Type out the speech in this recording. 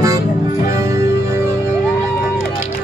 (no speech)